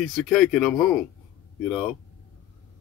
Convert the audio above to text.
Piece of cake and I'm home, you know.